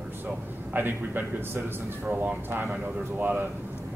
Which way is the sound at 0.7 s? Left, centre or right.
Right.